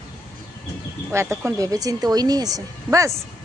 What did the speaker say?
ও এতক্ষণ ভেবেচিন্তে ওই নিয়েছে, বাস।